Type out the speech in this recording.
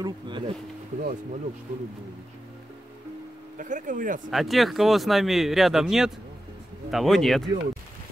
Блять, показалось, малек, что ли, был. Да хрен ковыряться. А тех, кого с нами рядом нет, того нет.